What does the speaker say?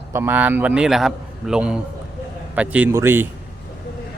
ประมาณวันนี้แหละครับ ลง ปราจีนบุรี